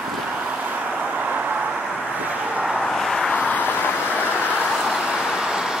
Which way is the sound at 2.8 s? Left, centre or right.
Centre.